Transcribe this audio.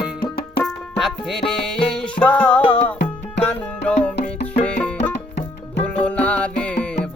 আখেরে এই সব কাণ্ড মিছে, ভুলো না রে।